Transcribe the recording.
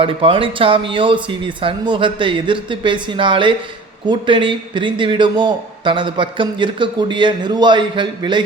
பழனிசாமியோ CV சண்முகத்தை எதிர்த்து பேசினாலே கூட்டணி பிரிந்துவிடுமோ, தனது பக்கம் இருக்கக்கூடிய நிர்வாகிகள் விலகி.